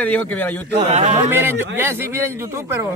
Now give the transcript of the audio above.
Dijo que viera YouTube. No, miren, ya sí miren YouTube, pero.